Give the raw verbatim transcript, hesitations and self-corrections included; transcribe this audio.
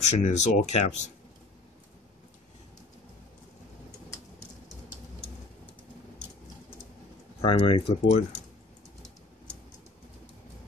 Is all caps. Primary clipboard.